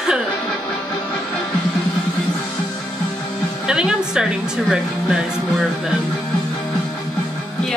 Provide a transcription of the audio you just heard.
I think I'm starting to recognize more of them. Yeah.